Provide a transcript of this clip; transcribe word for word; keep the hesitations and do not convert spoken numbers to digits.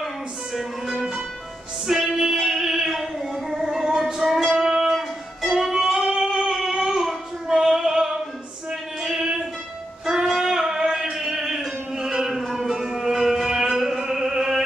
Seni, seni unutmam, unutmam seni kalbimde.